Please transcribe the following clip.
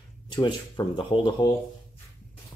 2 inch from the hole to hole.